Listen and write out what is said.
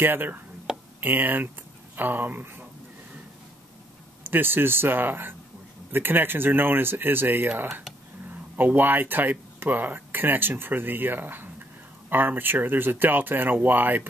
Together, and this is the connections are known as a Y type connection for the armature. There's a delta and a Y,